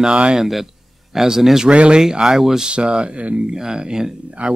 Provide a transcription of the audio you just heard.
And that as an Israeli, I was